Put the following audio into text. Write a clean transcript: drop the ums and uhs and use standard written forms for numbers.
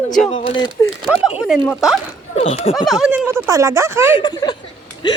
Joke. Ulit. Babaunin mo to? Babaunin mo to talaga, Carl?